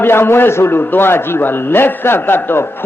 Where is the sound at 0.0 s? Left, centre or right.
Left.